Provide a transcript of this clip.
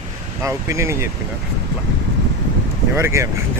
నా ఒపీనియన్ చెప్పిన అట్లా ఎవరికైనా.